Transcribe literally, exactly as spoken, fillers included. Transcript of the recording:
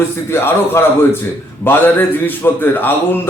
পরিস্থিতি আরও খারাপ হয়েছে। বাজারে জিনিসপত্রের আগুন।